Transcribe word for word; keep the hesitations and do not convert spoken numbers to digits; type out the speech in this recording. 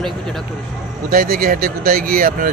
আমরা এই পুজোটা করি। কোথায় থেকে হেঁটে কোথায় গিয়ে আপনারা?